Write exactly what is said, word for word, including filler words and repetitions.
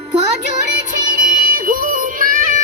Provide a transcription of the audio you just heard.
ফজর ছেড়ে ঘুমা।